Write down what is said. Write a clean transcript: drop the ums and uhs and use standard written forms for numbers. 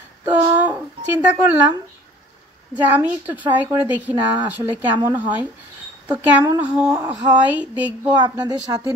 তো চিন্তা করলাম যে আমি একটু ট্রাই করে দেখি না আসলে কেমন হয়। তো কেমন হয় দেখবো আপনাদের সাথে।